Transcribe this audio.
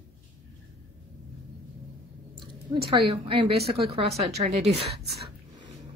Let me tell you, I am basically cross-eyed trying to do this.